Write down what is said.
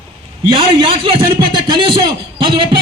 యాటలో చనిపోతే కనీసం 10 రూపాయలు.